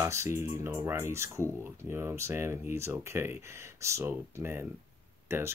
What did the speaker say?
I see, you know, Ronnie's cool, you know what I'm saying? And he's okay. So, man, that's